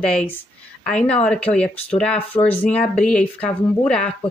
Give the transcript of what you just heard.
10. Aí, na hora que eu ia costurar, a florzinha abria e ficava um buraco.